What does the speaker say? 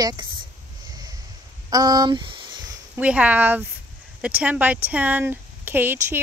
Chicks. We have the 10 by 10 cage here.